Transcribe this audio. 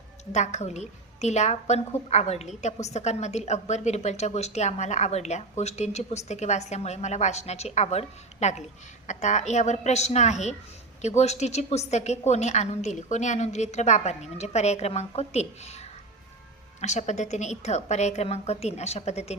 दाखवली. तिला पण खूप आवडली. त्या पुस्तकांमधील अकबर बिरबलच्या गोष्टी आम्हाला आवडल्या. गोष्टींची पुस्तके वाचल्यामुळे मला वाचनाची आवड लागली. आता यावर प्रश्न आहे की गोष्टीची पुस्तके कोणी आणून दिली? कोणी आणून दिली तर बाबांनी, म्हणजे पर्याय क्रमांक 3. अशा पद्धतीने इथं पर्याय क्रमांक 3 अशा पद्धतीने.